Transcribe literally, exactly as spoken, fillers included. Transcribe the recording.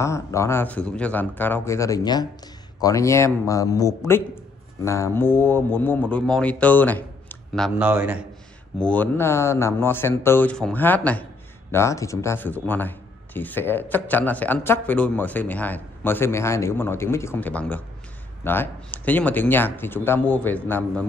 Đó là sử dụng cho dàn karaoke gia đình nhé. Còn anh em mà mục đích là mua muốn mua một đôi monitor này, làm lời này, muốn làm loa center cho phòng hát này, đó thì chúng ta sử dụng loa này thì sẽ chắc chắn là sẽ ăn chắc với đôi em xê mười hai. em xê mười hai nếu mà nói tiếng mic thì không thể bằng được. Đấy. Thế nhưng mà tiếng nhạc thì chúng ta mua về làm.